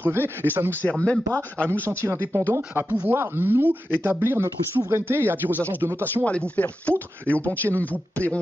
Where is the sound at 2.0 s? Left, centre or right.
Right.